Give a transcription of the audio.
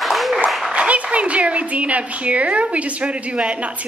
I'd like to bring Jeremy Dean up here. We just wrote a duet not too